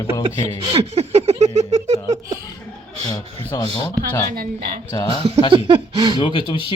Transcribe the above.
오케이. 예, 자, 불쌍한 손. 화가 자, 난다. 자, 다시 이렇게 좀.